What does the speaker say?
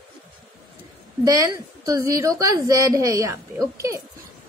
Then तो 0 का Z है यहाँ पे, ओके।